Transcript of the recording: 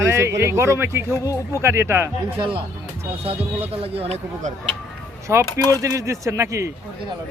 এই গরমে কি খুব উপকারী এটা? ইনশাল্লাহ, পয়সা দুর্বলতা লাগে অনেক উপকার। সব পিওর জিনিস দিচ্ছেন নাকি?